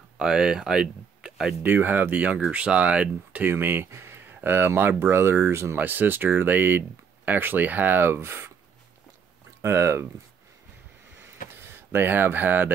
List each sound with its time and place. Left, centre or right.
0.2 s speech: centre
1.6 s speech: right
3.4 s speech: right
5.5 s speech: right
5.8 s speech: right
9.6 s speech: right
11.1 s a sound: right